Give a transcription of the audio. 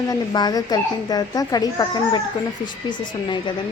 దాన్ని బాగా కలిపిన తర్వాత కడిగి పక్కన పెట్టుకున్న ఫిష్ పీసెస్ ఉన్నాయి కదండి.